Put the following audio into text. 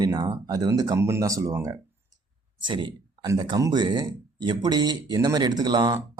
அப்படின்னா அது வந்து கம்புன்னு தான் சொல்லுவாங்க. சரி, அந்த கம்பு எப்படி எந்த மாதிரி எடுத்துக்கலாம்?